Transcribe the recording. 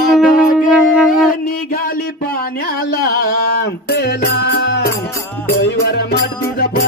गे निघाली पाण्याला डोईवर माठ तिचा.